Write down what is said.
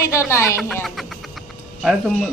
इधर ना आए हैं आज। अरे तुम।